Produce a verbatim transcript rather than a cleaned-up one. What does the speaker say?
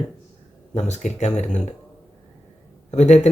നമസ്കരിക്കാൻ വരുന്നുണ്ട്. അപ്പോൾ ഇദ്ദേഹത്തിന്.